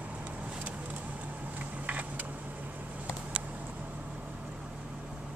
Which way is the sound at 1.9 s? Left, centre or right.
Right.